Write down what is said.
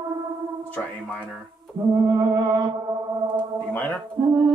Let's try A minor, D minor.